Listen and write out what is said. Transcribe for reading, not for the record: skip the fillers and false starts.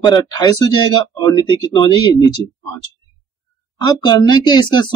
ऊपर 28 हो जाएगा और नीचे कितना हो जाएगा, नीचे 5 हो जाएगा। अब करना क्या, इसका।